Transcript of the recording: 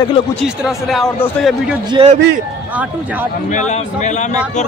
देख लो कुछ इस तरह से रहा। और दोस्तों ये वीडियो जे भी आटू झाटू मेला में।